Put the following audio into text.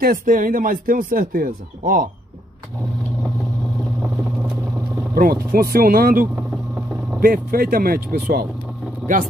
Testei ainda, mas tenho certeza. Ó. Pronto, funcionando perfeitamente, pessoal.